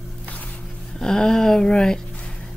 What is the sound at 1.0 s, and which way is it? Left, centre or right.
Speech, centre.